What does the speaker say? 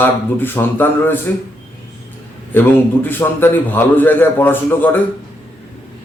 দুটি সন্তান রয়েছে এবং দুটি সন্তানই ভালো জায়গায় পড়াশুনো করে।